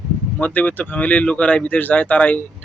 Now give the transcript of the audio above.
মধ্যবিত্ত ফ্যামিলির লোকেরাই বিদেশ যায়, তারাই।